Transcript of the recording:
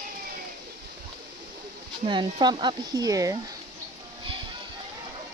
Man, from up here.